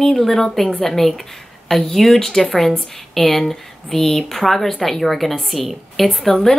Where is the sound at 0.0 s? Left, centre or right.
Centre.